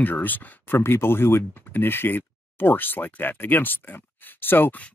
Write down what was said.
From people who would initiate force like that against them. So